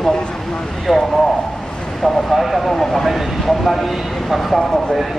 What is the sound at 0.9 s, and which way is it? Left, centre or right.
Speech, centre.